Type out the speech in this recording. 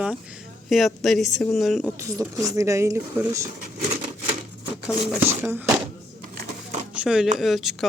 Var. Fiyatları ise bunların 39 lira 50 kuruş. Bakalım başka. Şöyle ölçü.